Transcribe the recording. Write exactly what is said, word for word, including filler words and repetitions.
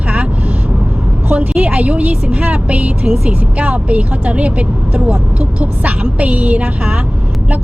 คะ คนที่อายุ ยี่สิบห้า ปีถึง สี่สิบเก้า ปีเขาจะเรียกไปตรวจทุกๆ สาม ปีนะคะแล้ว